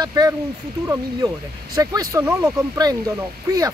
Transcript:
Per un futuro migliore. Se questo non lo comprendono qui a